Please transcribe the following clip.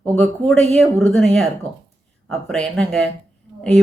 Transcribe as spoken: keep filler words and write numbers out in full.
உங்கள் கூடயே உறுதுணையாக இருக்கும். அப்புறம் என்னங்க?